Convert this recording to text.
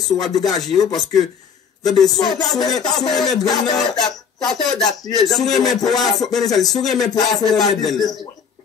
So w ap degaje yo paske, tande, si w renmen grenn nan, Sa se odas li ye, si w renmen po a, fò, men sa, si w renmen po a, fò w renmen grenn nan.